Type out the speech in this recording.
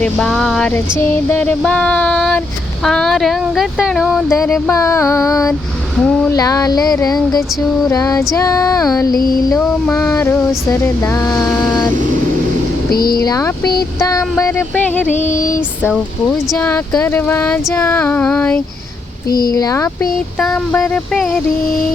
દરબાર છે દરબાર, આ રંગ તણો દરબાર. હું લાલ રંગ છું રાજા, લીલો મારો સરદાર. પીળા પીતાંબર પહેરી સૌ પૂજા કરવા જાય. પીળા પીતાંબર પહેરી.